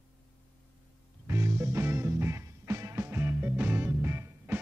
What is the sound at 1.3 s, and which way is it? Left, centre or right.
Music, right.